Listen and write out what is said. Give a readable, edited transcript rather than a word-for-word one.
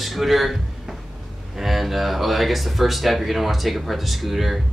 Scooter, and I guess the first step, you're going to want to take apart the scooter.